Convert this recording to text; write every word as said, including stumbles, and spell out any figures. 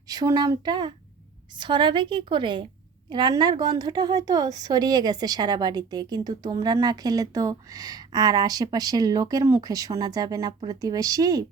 সুনামটা ছড়াবে কি করে? রান্নার গন্ধটা হয়তো ছড়িয়ে গেছে সারা বাড়িতে, কিন্তু তোমরা না খেলে তো আর আশেপাশের লোকের মুখে শোনা যাবে না প্রতিবেশী।